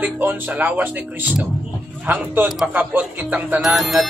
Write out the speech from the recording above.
Lig-on sa lawas ni Kristo. Hangtod makabot kitang tanan nga.